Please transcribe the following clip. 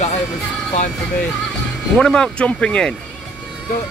It was fine for me. What about jumping in?